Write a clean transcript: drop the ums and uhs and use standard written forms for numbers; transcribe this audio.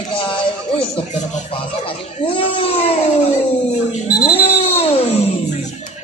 Kay, uy, ang ganda naman pasa. Kasi, uy! Uy!